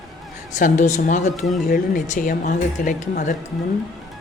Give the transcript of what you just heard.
சந்தோஷமாக தூங்கி எழு, நிச்சயமாக கிடைக்கும். அதற்கு முன்.